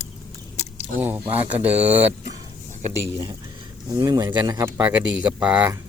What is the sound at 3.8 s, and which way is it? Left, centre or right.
Speech, centre.